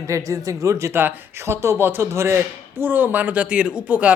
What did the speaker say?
Red ginseng root, যেটা শত বছর ধরে পুরো মানবজাতির উপকার।